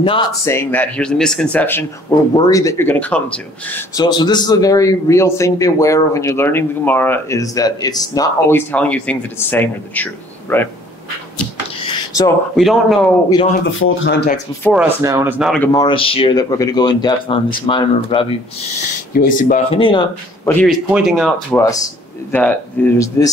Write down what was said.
Not saying that. Here's a misconception we're worried that you're going to come to. So this is a very real thing to be aware of when you're learning the Gemara, is that it's not always telling you things that it's saying are the truth, right? So we don't know, we don't have the full context before us now, and it's not a Gemara shiur that we're going to go in depth on this Maimer of Rabbi Yosi Bar Chanina, but here he's pointing out to us that there's this